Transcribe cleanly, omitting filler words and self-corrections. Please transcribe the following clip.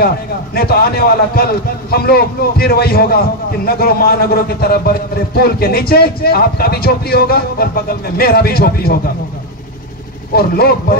नहीं तो आने वाला कल हम लोग फिर वही होगा कि नगरों महानगरों की तरह बड़े बड़े पुल के नीचे आपका भी झोपड़ी होगा और बगल में मेरा भी झोपड़ी होगा और लोग बड़े।